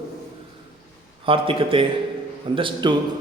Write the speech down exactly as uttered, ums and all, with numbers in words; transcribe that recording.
ಆರ್ಥಿಕತೆ ಒಂದಷ್ಟು.